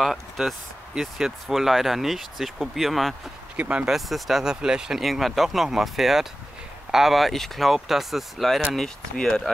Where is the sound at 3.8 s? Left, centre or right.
Centre.